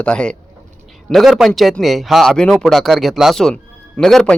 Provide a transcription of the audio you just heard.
आहे. नगरपंचायतने हा अभिनव पुढाकार घेतला असून.